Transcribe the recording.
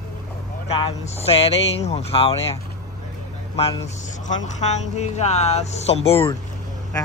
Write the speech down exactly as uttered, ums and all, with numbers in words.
การ setting ของเขาเนี่ย มันค่อนข้างที่จะสมบูรณ์นะ